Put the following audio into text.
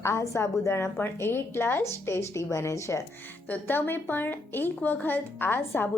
આ સાબુદાણા પણ એટલા જ ટેસ્ટી બને છે. તો તમે પણ એક વખત આ સાબુ